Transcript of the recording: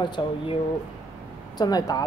就要真係打。